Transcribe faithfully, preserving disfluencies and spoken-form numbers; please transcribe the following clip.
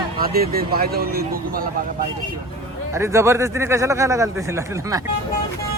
हा, दे दे, बाय जाऊन दे, बघू मला बघा बाय कशी. अरे, जबरदस्तीने कशाला खायला घालते तिला? तिला नाही.